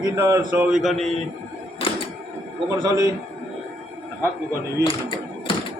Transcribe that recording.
ગિરનાર 100 વીઘાની 39 અને 7 વીઘાની 20 નંબર.